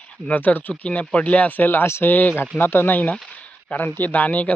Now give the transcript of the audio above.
नजर चुकीने पडले असेल असे घटना तर नाही ना, कारण ते दाणे.